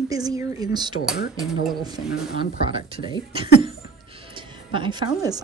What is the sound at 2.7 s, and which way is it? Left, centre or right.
A woman's voice, centre.